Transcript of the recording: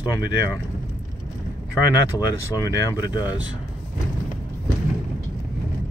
Slow me down. Try not to let it slow me down, but it does.